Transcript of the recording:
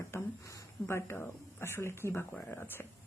পারতাম, বাট আসলে কি বা করার আছে।